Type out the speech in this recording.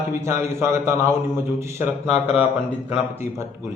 TV ಚಾನಲ್ಗೆ ಸ್ವಾಗತ. ನಾವು ನಿಮ್ಮ ಜ್ಯೋತಿಷ್ಯ ರತ್ನಾಕರ ಪಂಡಿತ್ ಗಣಪತಿ ಭಟ್ ಗುರು.